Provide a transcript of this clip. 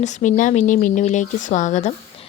മിന്ന മിന്നി മിന്നുവിലേക്ക് സ്വാഗതം.